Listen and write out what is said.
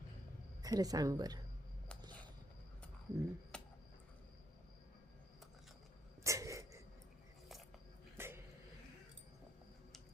खरं सांग बरं.